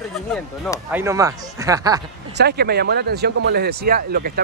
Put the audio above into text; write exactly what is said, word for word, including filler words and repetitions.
Estreñimiento, no, ahí nomás. ¿Sabes que me llamó la atención, como les decía, lo que está